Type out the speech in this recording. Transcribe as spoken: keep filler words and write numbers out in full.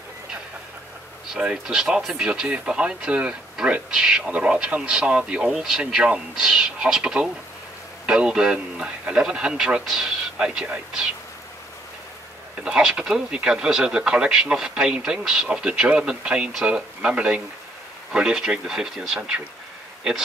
So to start in beauty, behind the bridge on the right hand side, the old Saint John's Hospital, built in eleven eighty-eight. In the hospital you can visit a collection of paintings of the German painter Memling, who lived during the fifteenth century. It's